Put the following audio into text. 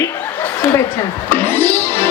शुभेच्छा.